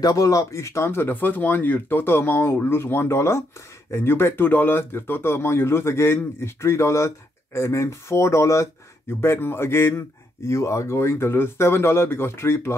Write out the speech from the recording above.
Double up each time. So the first one, your total amount lose $1, and you bet $2, the total amount you lose again is $3, and then $4, you bet again, you are going to lose $7 because 3 plus